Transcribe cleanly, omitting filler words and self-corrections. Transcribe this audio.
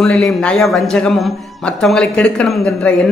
சூழ்நிலையும் நய வஞ்சகமும் மற்றவங்களை கெடுக்கணுங்கிற.